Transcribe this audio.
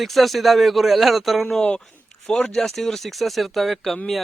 Sixers ಇದಾವೆ ಗುರು. ಎಲ್ಲರ ಹತ್ರನೂ ಫೋರ್ ಜಾಸ್ತಿ ಇದ್ರು ಸಿಕ್ಸಸ್ ಇರ್ತವೆ ಕಮ್ಮಿ.